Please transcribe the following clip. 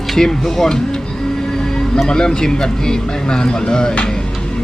ชิมทุกคน เรามาเริ่มชิมกันที่แป้งนานก่อนเลยนี่